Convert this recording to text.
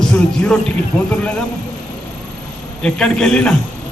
Zero ticket పోతురు లేదమ్మా? ఎక్కడికి వెళ్ళినా.